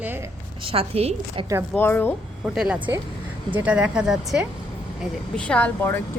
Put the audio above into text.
সাথেই একটা বড় হোটেল আছে, যেটা দেখা যাচ্ছে, এই যে বিশাল বড় একটি।